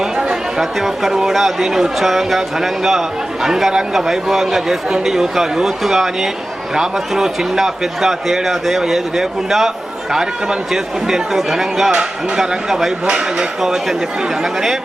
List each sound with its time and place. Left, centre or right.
0.0 s a man's voice: centre
13.1 s speech: centre
13.6 s speech: centre